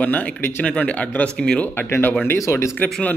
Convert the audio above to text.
ఇక్కడ ఇచ్చినటువంటి అడ్రస్కి మీరు అటెండ్ అవ్వండి. సో డిస్క్రిప్షన్లో.